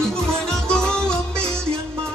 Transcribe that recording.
When I go a million miles.